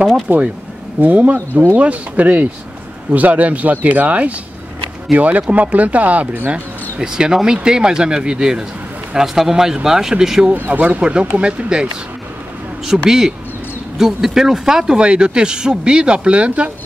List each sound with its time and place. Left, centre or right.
0.3 s speech: right
1.0 s speech: right
7.0 s speech: centre
10.7 s speech: right
12.9 s speech: centre; by 16.7 s right